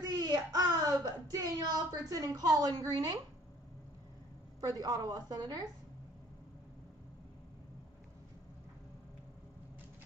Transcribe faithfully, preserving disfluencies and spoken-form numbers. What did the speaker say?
Of Daniel Alfredsson and Colin Greening for the Ottawa Senators.